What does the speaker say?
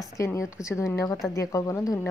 আজকে নিয়ত করছি ধনিয়া পাতা দিয়ে করবো না, ধনিয়া।